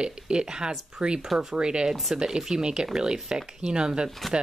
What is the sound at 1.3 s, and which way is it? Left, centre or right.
Speech, centre.